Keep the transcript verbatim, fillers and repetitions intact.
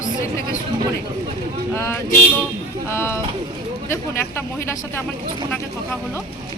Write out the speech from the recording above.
থেকে শুরু করে আহ, যেগুলো আহ, দেখুন, একটা মহিলার সাথে আমার কিছুক্ষণ আগে কথা হলো।